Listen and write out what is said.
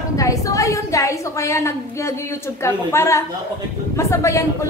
Guys, so ayun guys, so kaya nag-YouTube ka ako para masabayan ko.